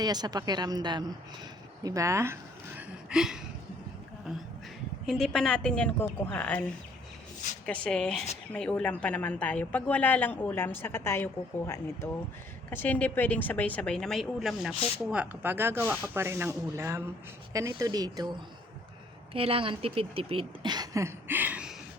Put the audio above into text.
Sa pakiramdam. Diba? Hindi pa natin yan kukuhaan. Kasi may ulam pa naman tayo. Pag wala lang ulam, saka tayo kukuha nito. Kasi hindi pwedeng sabay-sabay na may ulam na, kukuha ka pa, gagawa ka pa rin ng ulam. Ganito dito. Kailangan tipid-tipid.